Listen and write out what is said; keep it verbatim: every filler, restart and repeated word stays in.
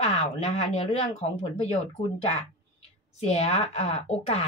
ปล่านะคะในเรื่องของผลประโยชน์คุณจะ เสีย โอกาส